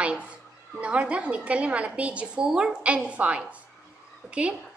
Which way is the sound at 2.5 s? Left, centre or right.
Centre.